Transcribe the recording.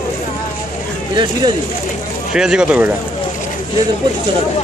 এটা সিরাজি। সিরাজি কত করে? সিরাজি 2500 টাকা।